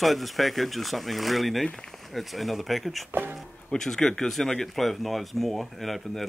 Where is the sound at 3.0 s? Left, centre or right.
Right.